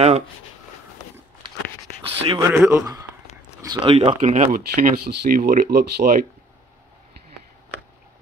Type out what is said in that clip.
Out. See what it, so y'all can have a chance to see what it looks like.